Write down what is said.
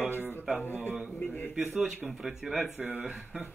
Там песочком протирать.